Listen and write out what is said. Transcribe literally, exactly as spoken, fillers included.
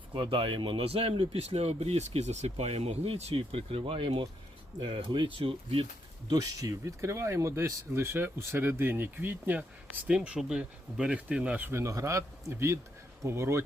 Вкладаємо на землю після обрізки, засипаємо глицю і прикриваємо глицю від дощів. Відкриваємо десь лише у середині квітня з тим, щоб вберегти наш виноград від поворотів.